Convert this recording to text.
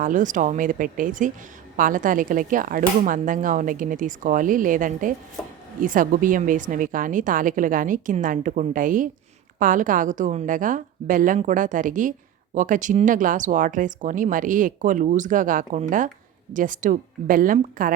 పాలు స్టవ్ మీద పెట్టేసి పాల తాలికలకి అడుగు మందంగా ఉన్న గిన్నె తీసుకోవాలి. లేదంటే ఈ సగ్గుబియ్యం వేసినవి కానీ తాలికలు కానీ కింద అంటుకుంటాయి. పాలు కాగుతూ ఉండగా బెల్లం కూడా తరిగి ఒక చిన్న గ్లాస్ వాటర్ వేసుకొని మరీ ఎక్కువ లూజ్గా కాకుండా జస్ట్ బెల్లం.